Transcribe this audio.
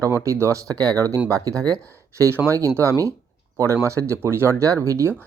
মোটামুটি 10 থেকে 11 দিন বাকি থাকে, সেই সময় কিন্তু আমি পরের মাসের যে পরিচর্যার ভিডিও।